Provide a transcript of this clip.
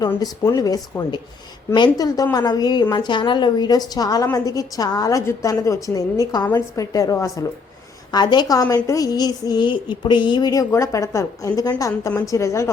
2 స్పూన్లు వేసుకోండి. మెంతులతో మన ఛానల్లో వీడియోస్ చాలామందికి చాలా జుత్తు అన్నది వచ్చింది. ఎన్ని కామెంట్స్ పెట్టారో అసలు. అదే కామెంట్ ఇప్పుడు ఈ వీడియో కూడా పెడతారు, ఎందుకంటే అంత మంచి రిజల్ట్.